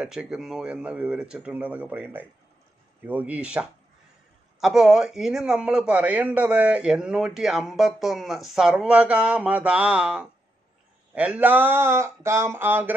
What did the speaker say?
രക്ഷിക്കുന്നു എന്ന് വിവരിച്ചിട്ടുണ്ടെന്നൊക്കെ പറയണ്ടായി യോഗീശ. അപ്പോൾ ഇനി നമ്മൾ പറയേണ്ടത് 851 സർവകാമത, എല്ലാ ആഗ്രഹ.